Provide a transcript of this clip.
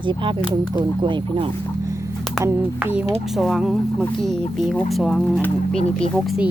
สิพาไปเบิ่งต้นกล้วยพี่น้อง อันปี62เมื่อกี้ปี62อันปีนี้ปี64